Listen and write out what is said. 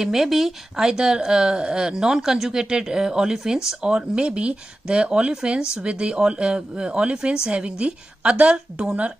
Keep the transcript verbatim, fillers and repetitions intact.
They may be either uh, uh, non-conjugated uh, olefins or maybe the olefins with the uh, olefins having the other donor.